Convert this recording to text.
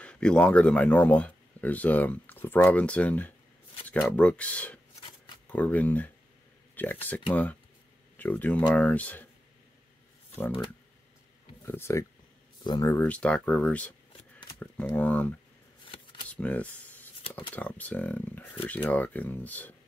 Be longer than my normal. There's Cliff Robinson, Scott Brooks, Corbin, Jack Sikma, Joe Dumars, Glenn Rivers, Doc Rivers, Rick Morum, Smith, Bob Thompson, Hershey Hawkins,